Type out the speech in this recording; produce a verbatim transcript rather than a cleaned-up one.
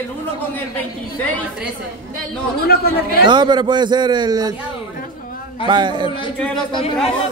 El uno con el veintiséis. trece. No, uno con el trece. No, pero puede ser el... el... Va, eh,